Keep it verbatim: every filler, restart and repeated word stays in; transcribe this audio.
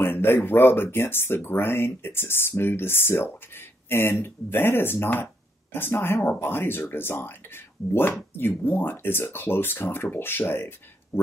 When they rub against the grain, it's as smooth as silk. And that is not, that's not how our bodies are designed. What you want is a close, comfortable shave.